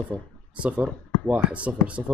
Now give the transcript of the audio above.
0 0 1 0 0.